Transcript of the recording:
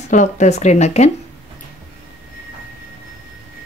Lock the screen again.